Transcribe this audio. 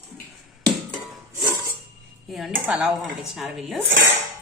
ఇదిగోండి పలావ్ పంపించినారు వీళ్ళు.